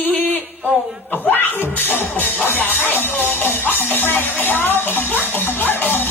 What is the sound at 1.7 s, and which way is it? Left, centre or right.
Music, left.